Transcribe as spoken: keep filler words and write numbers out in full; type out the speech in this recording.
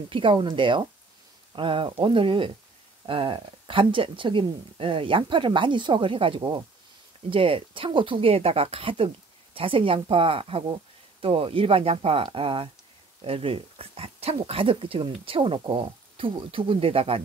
비가 오는데요. 어, 오늘 어, 감자 저기 어, 양파를 많이 수확을 해가지고 이제 창고 두 개에다가 가득 자생 양파하고 또 일반 양파를 창고 가득 지금 채워놓고 두, 두 군데다가.